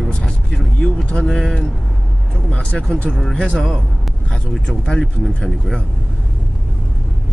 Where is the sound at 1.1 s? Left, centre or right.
Centre.